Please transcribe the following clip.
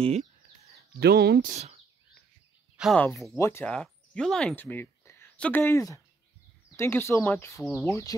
Don't have water, you're lying to me. So guys, thank you so much for watching.